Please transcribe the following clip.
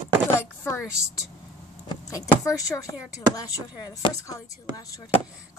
Like first, like the first short hair to the last short hair, the first collie to the last short.